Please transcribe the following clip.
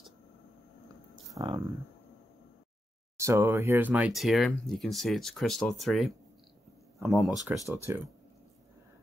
So here's my tier. You can see it's Crystal 3. I'm almost Crystal 2.